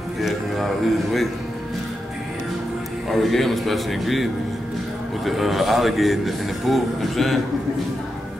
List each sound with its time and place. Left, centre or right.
0.2 s speech: centre
3.1 s speech: centre